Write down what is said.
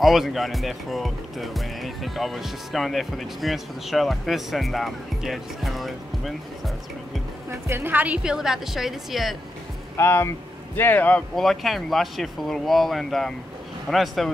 I wasn't going in there to win anything. I was just going there for the experience for the show like this, and yeah, just came away with the win, so it's really good. That's good. And how do you feel about the show this year? Well, I came last year for a little while, and I noticed there